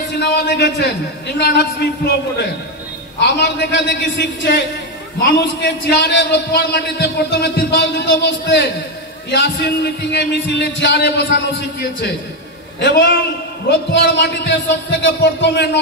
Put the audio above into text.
Cinema দেখেছেন Imran Hashmi flow করে, আমার দেখা দেখি শিখছে। মানুষকে চেয়ারে রতুয়ার মাটিতে প্রথমে তিরপাল দিত বসতে, ইয়াসিন মিটিং এ মিছিলে চেয়ারে বসানো শিখিয়েছে। এবং রতুয়ার মাটিতে সব থেকে প্রথমে।